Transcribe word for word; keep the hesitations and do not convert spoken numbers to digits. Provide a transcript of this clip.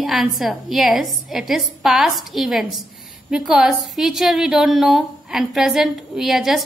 Answer. Yes, it is past events, because future we don't know and present we are just.